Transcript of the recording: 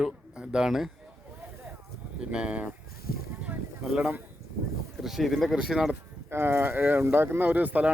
ഇതാണ്. പിന്നെ നല്ലോണം കൃഷി, ഇതിന്റെ കൃഷി ഉണ്ടാക്കുന്ന ഒരു സ്ഥലമാണ്.